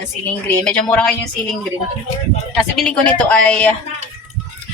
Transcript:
Siling green. Medyo mura ngayon yung siling green. Kasi bili ko nito ay